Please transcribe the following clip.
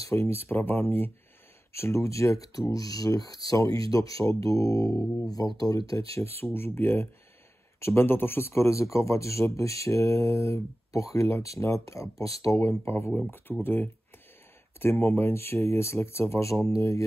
Swoimi sprawami, czy ludzie, którzy chcą iść do przodu w autorytecie, w służbie, czy będą to wszystko ryzykować, żeby się pochylać nad apostołem Pawłem, który w tym momencie jest lekceważony,